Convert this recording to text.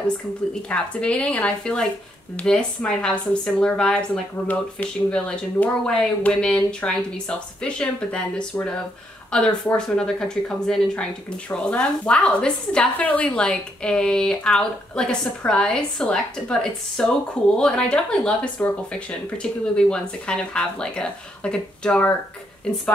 It was completely captivating, and I feel like this might have some similar vibes in like remote fishing village in Norway, women trying to be self-sufficient, but then this sort of other force from another country comes in and trying to control them. Wow, this is definitely like a surprise select, but it's so cool. And I definitely love historical fiction, particularly ones that kind of have like a dark, inspired.